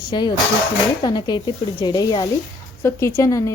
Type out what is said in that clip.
అయ్యి వచ్చేసింది. తనకైతే ఇప్పుడు జడేయాలి. సో కిచెన్ అనేది.